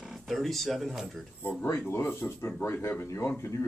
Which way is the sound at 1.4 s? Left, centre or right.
Left.